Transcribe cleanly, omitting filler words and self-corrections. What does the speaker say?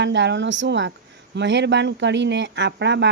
દુકાનદારોનો શું વાંક? મહેરબાની કરીને આપણા.